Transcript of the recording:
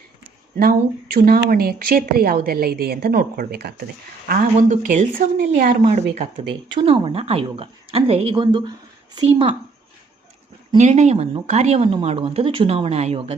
ನಾವು ಚುನಾವಣೆಯ ಕ್ಷೇತ್ರ ಯಾವುದೆಲ್ಲ ಇದೆ ಅಂತ ನೋಡ್ಕೊಳ್ಬೇಕಾಗ್ತದೆ. ಆ ಒಂದು ಕೆಲಸವನ್ನೆಲ್ಲ ಯಾರು ಮಾಡಬೇಕಾಗ್ತದೆ? ಚುನಾವಣಾ ಆಯೋಗ. ಅಂದರೆ ಈಗೊಂದು ಸೀಮಾ ನಿರ್ಣಯವನ್ನು, ಕಾರ್ಯವನ್ನು ಮಾಡುವಂಥದ್ದು ಚುನಾವಣಾ ಆಯೋಗ.